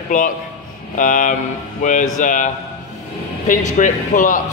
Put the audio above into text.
Block was pinch grip pull-ups.